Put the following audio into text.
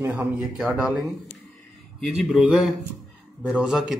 में हम ये क्या डालेंगे? ये जी बरोज़ा है। बेरोज़ा की।